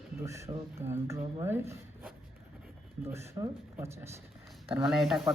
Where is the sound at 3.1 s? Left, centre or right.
Centre.